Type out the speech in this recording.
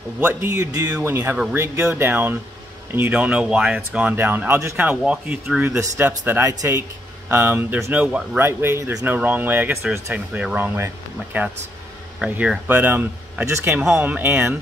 What do you do when you have a rig go down and you don't know why it's gone down? I'll just kind of walk you through the steps that I take. There's no right way, there's no wrong way. I guess there is technically a wrong way. My cat's right here. But I just came home and